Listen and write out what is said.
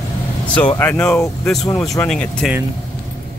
So I know this one was running at 10.